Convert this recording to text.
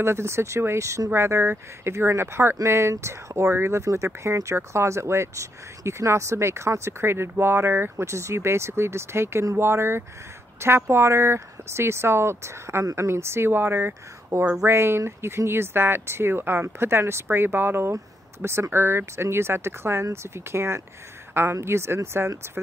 Living situation, rather if you're in an apartment or you're living with your parents, you're a closet witch. You can also make consecrated water, which is you basically just taking water, tap water, sea salt, seawater or rain. You can use that to put that in a spray bottle with some herbs and use that to cleanse if you can't use incense for